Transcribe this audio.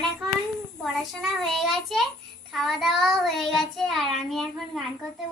এখন পড়াশোনা হয়ে গেছে, খাওয়া দাওয়া হয়ে গেছে, আর আমি এখন গান করতে।